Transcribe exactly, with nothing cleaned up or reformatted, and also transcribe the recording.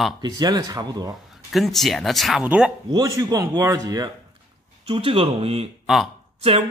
啊，跟捡的差不多，跟捡的差不多。我去逛古玩街，就这个东西啊，在。